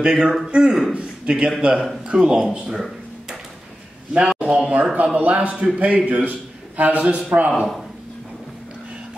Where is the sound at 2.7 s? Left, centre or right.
Centre.